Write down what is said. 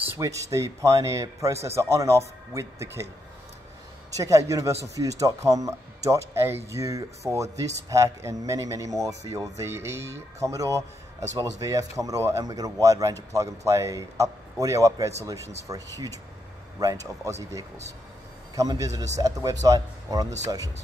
Switch the Pioneer processor on and off with the key. Check out universalfuze.com.au for this pack and many, many more for your VE Commodore, as well as VF Commodore, and we've got a wide range of plug and play audio upgrade solutions for a huge range of Aussie vehicles. Come and visit us at the website or on the socials.